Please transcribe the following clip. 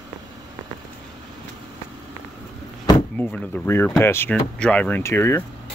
Moving to the rear passenger driver interior.